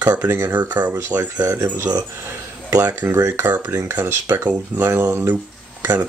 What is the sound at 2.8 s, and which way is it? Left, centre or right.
Speech, right.